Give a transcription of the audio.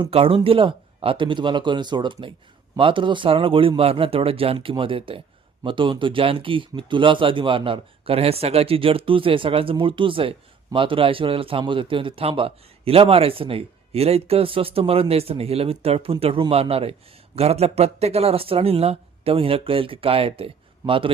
काढून दिलं, आता मी तुम्हाला कोणी सोडत नाही. मात्र तो साराला गोळी मारणार तेवढा जानकीमध्ये येते. मग तो म्हणतो, जानकी, मी तुलाच आधी मारणार, कारण ह्या सगळ्याची जड तूच आहे, सगळ्यांचं मूळ तूच आहे. मात्र ऐश्वर्याला थांबवते, ते म्हणते, थांबा, हिला मारायचं नाही, हिला इतकं स्वस्त मरण द्यायचं नाही, हिला मी तडफून तडफून मारणार आहे. घरातल्या प्रत्येकाला रस्ता आणील ना, तेव्हा हिला कळेल की काय आहे ते. मात्र.